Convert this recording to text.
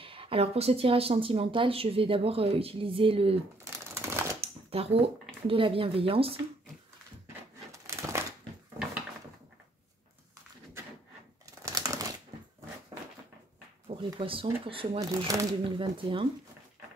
Alors pour ce tirage sentimental, je vais d'abord utiliser le tarot de la bienveillance. Pour les poissons, pour ce mois de juin 2021.